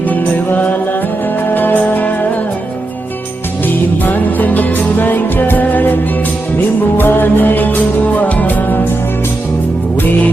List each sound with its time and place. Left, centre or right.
0.1 s music: left
4.0 s music: left